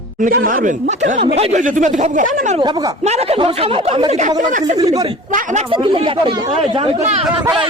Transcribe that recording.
আপনি কি মারবেন? এই, তুমি এত খাবো। কেন মারবো? খাবো। মারো কেন? আমার আমরা কি তোমাকে চিল্লাচিল্লি করি? রাখছেন কি লেগে? এই, জান তো।